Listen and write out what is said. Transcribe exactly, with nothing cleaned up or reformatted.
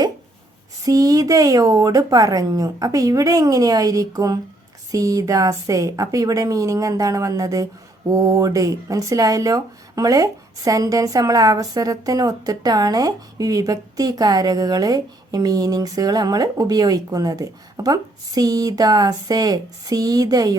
സീതയോട് പറഞ്ഞു. അപ്പൊ ഇവിടെ എങ്ങനെയായിരിക്കും? സീതാസെ. അപ്പൊ ഇവിടെ മീനിങ് എന്താണ് വന്നത്? ഓട്. മനസ്സിലായല്ലോ? നമ്മൾ സെന്റൻസ് നമ്മൾ അവസരത്തിനൊത്തിട്ടാണ് ഈ വിഭക്തി കാരകകൾ, മീനിങ്സുകൾ നമ്മൾ ഉപയോഗിക്കുന്നത്. അപ്പം സീതാസെ, സീതയോ.